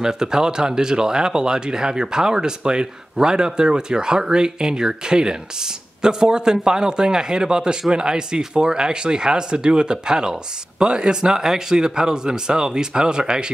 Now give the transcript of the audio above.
If the Peloton digital app allowed you to have your power displayed right up there with your heart rate and your cadence. The fourth and final thing I hate about the Schwinn IC4 actually has to do with the pedals. But it's not actually the pedals themselves. These pedals are actually